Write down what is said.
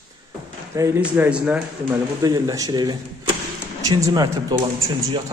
Dəyərli izləyicilər, deməli burada yerləşir evin ikinci mərtəbədə olan üçüncü yataq.